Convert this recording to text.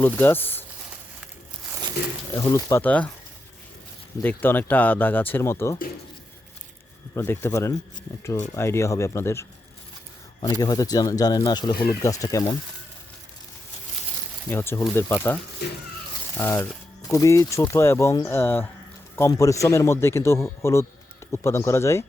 হলুদ গাছ, হলুদ পাতা দেখতে অনেকটা আদা গাছের মতো, আপনারা দেখতে পারেন, একটু আইডিয়া হবে আপনাদের। অনেকে হয়তো জানেন না আসলে হলুদ গাছটা কেমন। এ হচ্ছে হলুদের পাতা, আর খুবই ছোট এবং কম পরিশ্রমের মধ্যে কিন্তু হলুদ উৎপাদন করা যায়।